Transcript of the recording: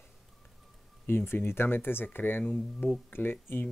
Infinitamente se crea en un bucle.